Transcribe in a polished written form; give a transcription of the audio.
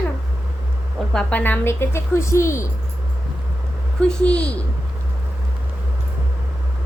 ওর পাপা নাম রেখেছে খুশি। খুশি।